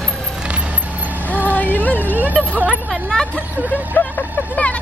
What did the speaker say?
നിന്നിട്ട് പോകാൻ വല്ലാത്ത സുഖം.